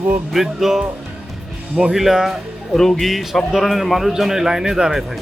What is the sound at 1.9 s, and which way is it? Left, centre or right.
Speech, centre.